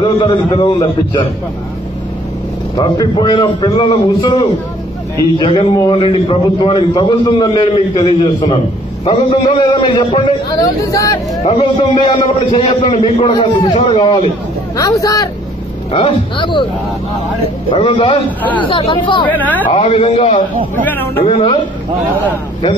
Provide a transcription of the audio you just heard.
10వ తరగతి పిల్లలను తప్పించారు. తప్పిపోయిన పిల్లల ఉసురు ఈ జగన్మోహన్ రెడ్డి ప్రభుత్వానికి తగులుతుందని నేను మీకు తెలియజేస్తున్నాను. తగులుతుందా లేదా మీకు చెప్పండి? తగులుతుంది అన్నప్పుడు చేయొద్దండి, మీకు కూడా కాస్త హుషారు కావాలి. తగులుతా? ఆ విధంగా నువ్వేనా?